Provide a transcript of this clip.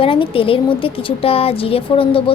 এবার আমি তেলের মধ্যে কিছুটা জিরে ফোড়ন দেবো।